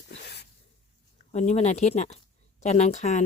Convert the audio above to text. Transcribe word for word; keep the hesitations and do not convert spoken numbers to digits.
วันนี้วันอาทิตย์น่ะ จันทร์อังคาร